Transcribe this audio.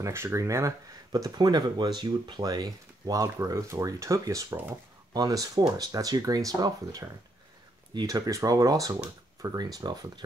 An extra green mana. But the point of it was you would play Wild Growth or Utopia Sprawl on this forest. That's your green spell for the turn. Utopia Sprawl would also work for green spell for the turn.